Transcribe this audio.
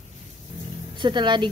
Setelah